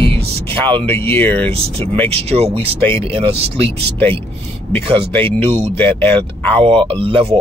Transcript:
Calendar years to make sure we stayed in a sleep state, because they knew that at our level